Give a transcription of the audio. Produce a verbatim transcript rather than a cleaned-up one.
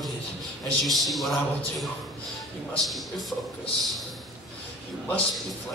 As you see what I will do, you must keep your focus. You must be flexible.